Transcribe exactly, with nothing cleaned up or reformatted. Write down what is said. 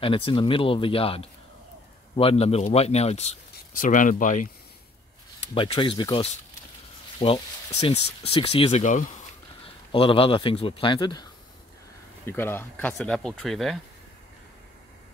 And it's in the middle of the yard, right in the middle. Right now it's surrounded by by trees because, well, since six years ago, a lot of other things were planted. You've got a custard apple tree there.